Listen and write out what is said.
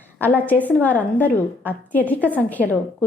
అలా చేసిన వారందరూ అత్యధిక సంఖ్యలో.